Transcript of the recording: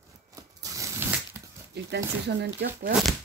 일단 주소는 띄었고요.